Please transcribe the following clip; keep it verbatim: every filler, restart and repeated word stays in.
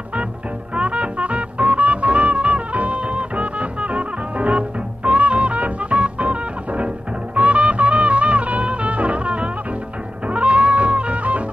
(no speech)